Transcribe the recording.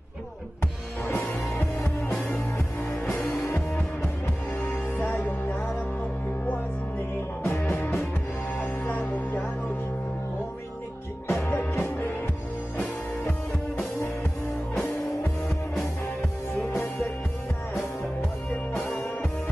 さよならも言わずに朝もやの人混みに消えた君。冷たくなったわけは。